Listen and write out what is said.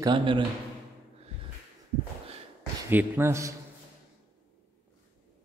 Камеры. Фитнес.